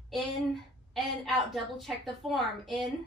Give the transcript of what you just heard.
In and out. Double check the form. In.